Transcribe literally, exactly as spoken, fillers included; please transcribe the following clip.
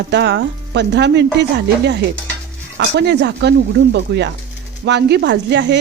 आता पंधरा मिनिटे झालेली आहेत. आपण हे झाकण उघडून बघूया. वांगी भाजली आहे.